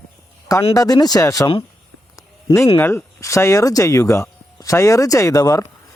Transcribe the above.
കണ്ടതിന് ശേഷം നിങ്ങൾ ഷെയർ ചെയ്യുക. ഷെയർ ചെയ്തവർ.